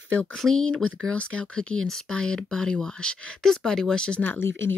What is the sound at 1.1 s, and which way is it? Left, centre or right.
Speech, left.